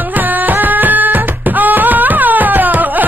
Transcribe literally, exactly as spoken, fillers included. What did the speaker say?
หา โอ้